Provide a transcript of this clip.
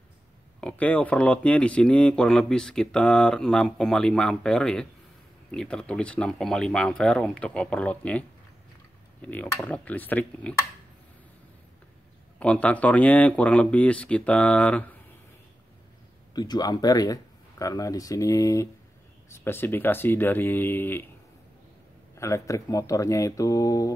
Oke, overloadnya di sini kurang lebih sekitar 6,5 ampere ya. Ini tertulis 6,5 ampere untuk overloadnya. Jadi overload listrik ini. Kontaktornya kurang lebih sekitar 7 ampere ya, karena di sini spesifikasi dari elektrik motornya itu